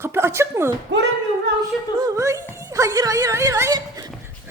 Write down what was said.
Kapı açık mı? Göremiyorum lan, ışık tut. Ay, hayır hayır hayır hayır.